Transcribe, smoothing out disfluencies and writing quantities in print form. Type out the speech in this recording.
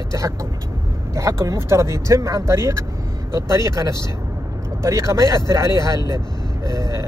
التحكمي. التحكم المفترض يتم عن طريق الطريقة نفسها، الطريقة ما يأثر عليها.